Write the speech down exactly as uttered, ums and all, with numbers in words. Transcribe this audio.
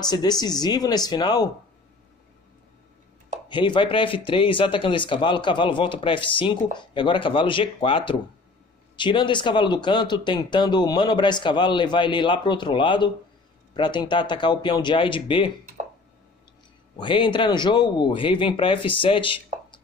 Ser decisivo nesse final. Rei vai para F três, atacando esse cavalo, cavalo volta para F cinco e agora cavalo G quatro. Tirando esse cavalo do canto, tentando manobrar esse cavalo, levar ele lá para o outro lado, para tentar atacar o peão de A e de B. O rei entra no jogo, o rei vem para F sete.